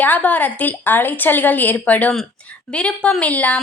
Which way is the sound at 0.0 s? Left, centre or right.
Left.